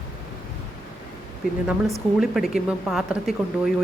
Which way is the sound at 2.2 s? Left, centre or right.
Centre.